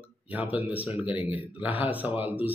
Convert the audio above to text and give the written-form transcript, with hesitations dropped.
यहाँ पर इन्वेस्टमेंट करेंगे। रहा सवाल दूसरा।